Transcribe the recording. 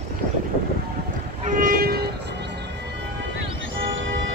(no speech)